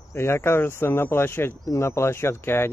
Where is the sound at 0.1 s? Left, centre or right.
Left.